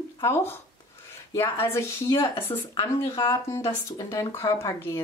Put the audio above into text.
auch. Ja, also hier, es ist angeraten, dass du in deinen Körper gehst.